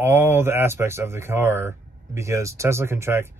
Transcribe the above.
All the aspects of the car, because Tesla can track.